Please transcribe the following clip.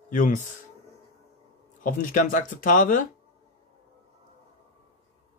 Jungs. Hoffentlich ganz akzeptabel.